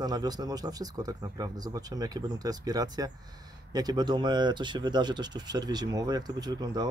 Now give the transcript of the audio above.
Na wiosnę można wszystko tak naprawdę. Zobaczymy, jakie będą te aspiracje, jakie będą, co się wydarzy też tu w przerwie zimowej, jak to będzie wyglądało.